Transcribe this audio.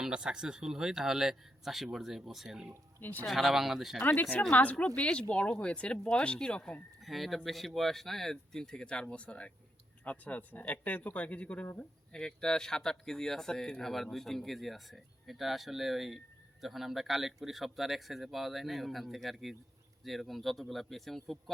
আমরা সাকসেসফুল হই তাহলে চাষি পর্যায়ে পৌঁছে দেবো সারা বাংলাদেশে। আমরা দেখছিলাম মাছগুলো বেশ বড় হয়েছে, এর বয়স কি রকম? হ্যাঁ, এটা বেশি বয়স না, 3 থেকে 4 বছর আর কি। আচ্ছা আচ্ছা, একটাই তো কয় কেজি করে হবে? এক একটা 7-8 কেজি আছে, কেজি হবে, আবার 2-3 মাশাআল্লাহ। কেজি আছে। এটা আসলে ওই যখন আমরা কালেক্ট করি সব তো আর এক সাইজে পাওয়া যায় না, ওখান থেকে আর কি যেরকম যতগুলা পেয়েছি এবং খুব।